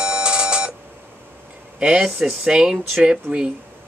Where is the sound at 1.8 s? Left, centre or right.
Centre.